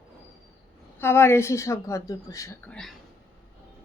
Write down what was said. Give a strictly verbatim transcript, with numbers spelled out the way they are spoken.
আবার এসে সব ঘরদোর পরিষ্কার করা।